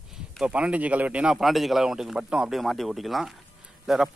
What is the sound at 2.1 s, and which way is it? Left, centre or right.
Speech, centre.